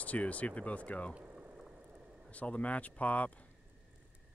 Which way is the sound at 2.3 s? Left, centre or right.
Left.